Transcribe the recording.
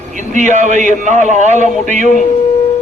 இந்தியாவை என்னால் ஆள முடியும்.